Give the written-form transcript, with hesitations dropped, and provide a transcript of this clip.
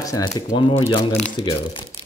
And I think one more Young Guns to go.